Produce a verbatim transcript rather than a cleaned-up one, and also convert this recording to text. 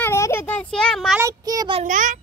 ஏறி வந்தாச்சு. மலை கீழே பாருங்க.